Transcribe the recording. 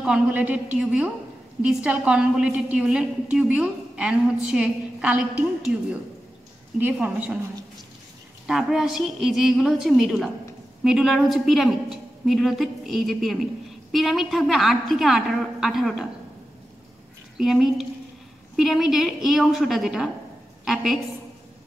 Convoluted tubule, distal convoluted tubule and হচ্ছে collecting tubule দিয়ে formation হয়। তারপরে আসি, এই যে এগুলো হচ্ছে মেডুলা। মেডুলার হচ্ছে পিরামিড। মেডুলাতে এই যে পিরামিড, পিরামিড থাকবে 8 থেকে 18টা পিরামিড। পিরামিডের এই অংশটা যেটা অ্যাপেক্স।